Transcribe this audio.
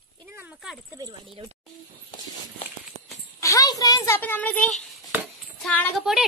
ഇനി നമുക്ക് അടുത്ത പരിപാടിയിലോട്ട്. ഹായ് ഫ്രണ്ട്സ്, അപ്പൊ നമ്മളിത് ചാണകപ്പൊടി.